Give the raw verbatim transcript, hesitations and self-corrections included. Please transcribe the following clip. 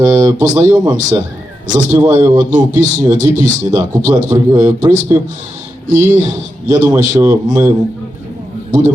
Познайомимося, заспіваю одну пісню, дві пісні, да, куплет, при- е, приспів. І я думаю, що ми будемо.